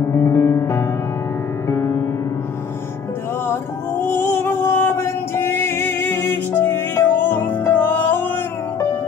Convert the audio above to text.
Darum haben dich die Jungfrauen.